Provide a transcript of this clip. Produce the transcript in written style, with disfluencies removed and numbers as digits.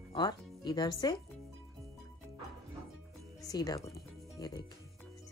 और इधर से सीधा बुनेंगे। ये देखिए।